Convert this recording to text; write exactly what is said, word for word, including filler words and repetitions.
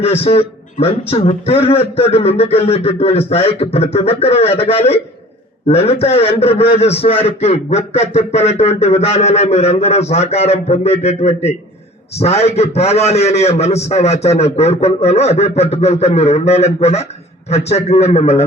చేసి మంచి ఉత్తీర్ణతతో ముందుకెళ్లేటటువంటి స్థాయికి ప్రతి ఒక్కరూ ఎదగాలి. లలిత ఎంటర్ప్రైజెస్ వారికి గుక్క తిప్పనటువంటి విధానంలో మీరందరూ సహకారం పొందేటటువంటి స్థాయికి పోవాలి అని మనసా వాచా నేను కోరుకుంటున్నాను. అదే పట్టుదలతో మీరు ఉండాలని కూడా ప్రత్యేకంగా మిమ్మల్ని.